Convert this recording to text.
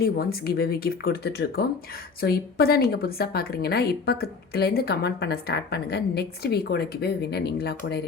Once give away gift கொடுத்துட்ருக்கோம். So இப்போ தான் நீங்கள் புதுசாக பார்க்குறீங்கன்னா இப்போத்துலேருந்து கமெண்ட் பண்ண ஸ்டார்ட் பண்ணுங்கள். நெக்ஸ்ட் வீக்கோட கிவ்அவே வின்னர் நீங்களாக கூட.